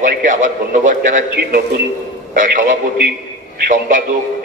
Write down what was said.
সবাইকে আবার ধন্যবাদ জানাচ্ছি, নতুন সভাপতি, সম্পাদক।